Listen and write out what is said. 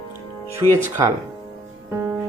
Suez খাল।